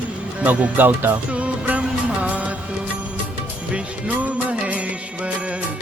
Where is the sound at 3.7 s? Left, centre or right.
Right.